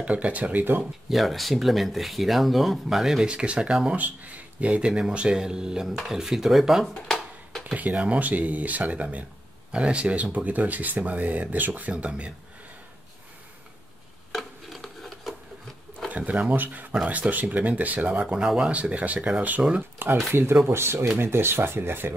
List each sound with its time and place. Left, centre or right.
0.0 s speech: right
1.0 s speech: centre
3.9 s speech: right; by 6.9 s centre
6.9 s a sound: centre
7.6 s speech: right
14.3 s a sound: centre
16.1 s speech: right
18.2 s speech: centre
20.0 s speech: right